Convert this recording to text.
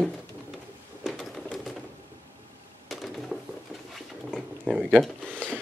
There we go.